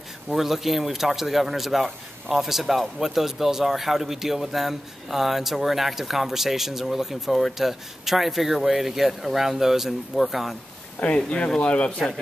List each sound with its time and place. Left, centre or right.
0.3 s speech: centre
11.0 s speech: left